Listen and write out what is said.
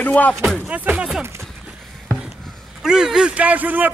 Nou apre. Ansanm, ansanm. Pli vit, kawotchou nou.